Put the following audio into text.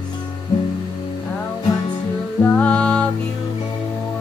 I want to love you more.